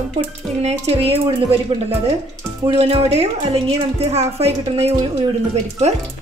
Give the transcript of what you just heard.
ഇങ്ങനെ ചെറിയ ഉഴുന്ന് പരിപ്പുണ്ടല്ലോ, അത് മുഴുവനോടെയോ അല്ലെങ്കിൽ നമുക്ക് ഹാഫായി കിട്ടുന്ന ഈ ഉഴുന്ന് പരിപ്പ്.